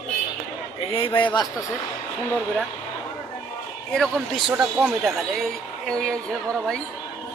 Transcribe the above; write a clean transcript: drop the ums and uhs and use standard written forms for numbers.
এই যে এই ভাই বাঁচতেছে সুন্দর করে। এরকম দৃশ্যটা কমই দেখা যায়। এই এই এই যে বড় ভাই।